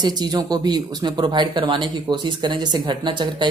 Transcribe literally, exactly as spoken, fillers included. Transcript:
चीज़ों को भी उसमें प्रोवाइड करवाने की कोशिश करें, जैसे घटना चक्र का।